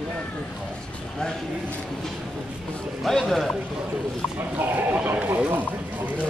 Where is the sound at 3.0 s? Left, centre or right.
Centre.